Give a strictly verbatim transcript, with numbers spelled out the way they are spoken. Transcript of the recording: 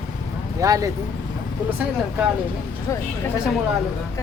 हे आले तू, तुला सांगितलं ना का आलो मी? कशामुळे आलो?